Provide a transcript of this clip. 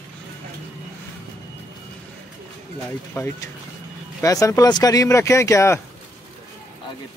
Light fight. Passion plus का rim रखे हैं क्या? आगे।